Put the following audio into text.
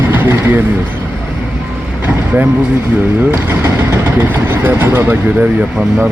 Bir şey diyemiyorsun. Ben bu videoyu geçmişte burada görev yapanlar.